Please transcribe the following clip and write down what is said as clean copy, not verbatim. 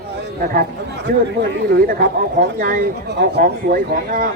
นะครับ ชื่นมื่นอีหลีนะครับ เอาของใหญ่เอาของสวยของงาม